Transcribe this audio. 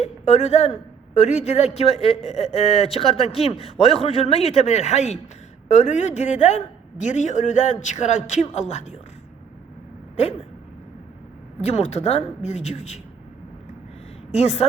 Ölüden, ölüyü diriden kim, çıkartan kim? Ve yuhrucul meyyite minel hayy. Ölüyü diriden, diriyi ölüden çıkaran kim? Allah diyor. Değil mi? Yumurtadan bir civciv. İnsan.